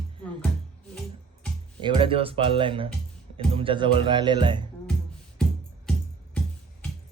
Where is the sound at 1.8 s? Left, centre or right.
Centre.